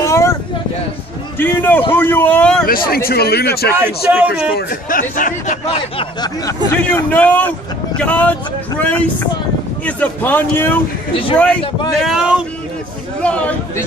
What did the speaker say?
Are? Yes. Do you know who you are? Listening to a lunatic in Speaker's Corner. Did you read the Bible? Do you know God's grace is upon you right now? Did